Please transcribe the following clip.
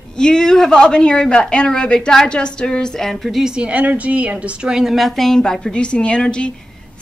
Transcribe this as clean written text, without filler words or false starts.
You have all been hearing about anaerobic digesters and producing energy and destroying the methane by producing the energy.